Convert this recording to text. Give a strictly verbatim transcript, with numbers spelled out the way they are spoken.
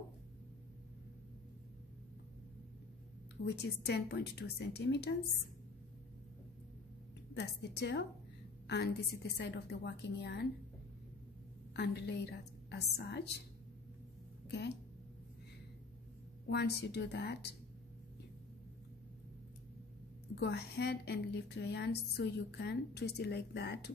which is ten point two centimeters. That's the tail, and this is the side of the working yarn, and lay it as, as such. Okay, once you do that, go ahead and lift your yarn so you can twist it like that.